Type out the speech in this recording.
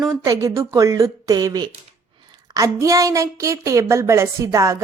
ತೆಗೆದುಕೊಳ್ಳುತ್ತೇವೆ. ಅಧ್ಯಯನಕ್ಕೆ ಟೇಬಲ್ ಬಳಸಿದಾಗ.